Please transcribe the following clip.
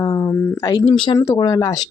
5 ನಿಮಿಷನೂ ತೊಗೊಳ್ಳಲ್ಲ. ಅಷ್ಟು.